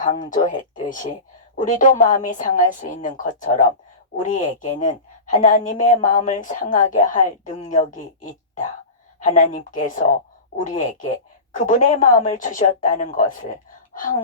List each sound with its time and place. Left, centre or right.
0.0 s a woman's voice: left